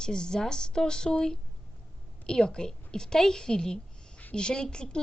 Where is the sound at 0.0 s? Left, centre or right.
Centre.